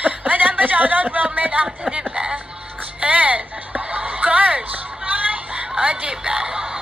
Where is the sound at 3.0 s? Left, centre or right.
Right.